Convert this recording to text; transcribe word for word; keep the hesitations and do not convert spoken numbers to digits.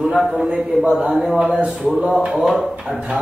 गुना करने के बाद आने वाला है सोलह और अठारह।